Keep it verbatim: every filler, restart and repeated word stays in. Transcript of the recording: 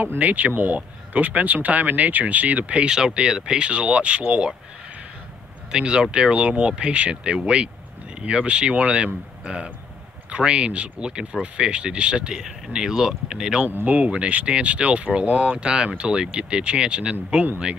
Out in nature more. Go spend some time in nature and see the pace out there. The pace is a lot slower. Things out there are a little more patient. They wait. You ever see one of them uh, cranes looking for a fish? They just sit there and they look and they don't move and they stand still for a long time until they get their chance, and then boom, they